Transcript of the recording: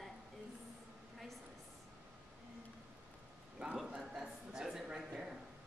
That is priceless. Wow, that's it right there.